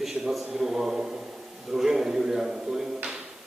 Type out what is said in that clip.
2022 року дружина Юлія Анатоліївна.